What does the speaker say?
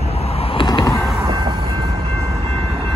(no speech)